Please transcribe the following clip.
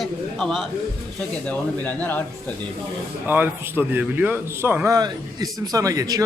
Ama Söke'de onu bilenler Arif Usta diye biliyor. Arif Usta diye biliyor. Sonra isim sana geçiyor.